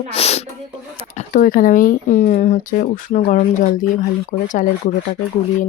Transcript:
তো এখানে আমি হচ্ছে উষ্ণ গরম জল দিয়ে ভালো করে চালের গুঁড়োটাকে গুলিয়ে।